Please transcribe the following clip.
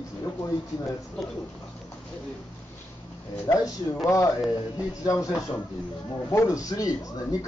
チの横一のやつ。来週は、ビーチジャムセッションっていう、もうボル3ですね。2